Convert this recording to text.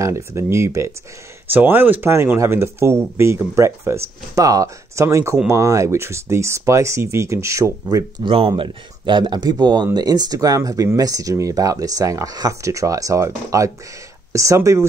It for the new bits. So I was planning on having the full vegan breakfast, but something caught my eye, which was the spicy vegan short rib ramen. And people on the Instagram have been messaging me about this, saying I have to try it. So some people